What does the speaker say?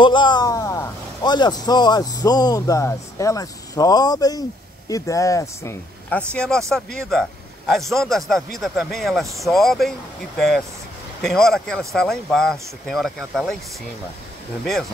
Olá! Olha só as ondas, elas sobem e descem. Assim é a nossa vida. As ondas da vida também, elas sobem e descem. Tem hora que ela está lá embaixo, tem hora que ela está lá em cima, não é mesmo?